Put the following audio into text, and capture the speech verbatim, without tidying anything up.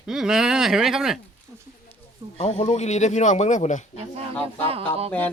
อืมน่าเห็นไหมครับเนี่ย เอาเขาลูกอีหลีได้อพี่น้องเบิ่งได้อพุ่นน่ะ อย่าเฝ้าอย่าเฝ้าออก แมน